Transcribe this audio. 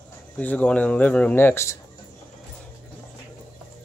These are going in the living room next.